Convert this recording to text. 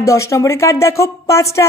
10 নম্বরের কার্ড দেখো 5টা।